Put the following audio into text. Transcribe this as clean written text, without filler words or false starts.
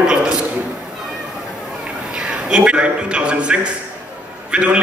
Of the school. Opened by 2006 with only